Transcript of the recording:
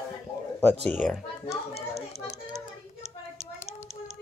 Let's see here.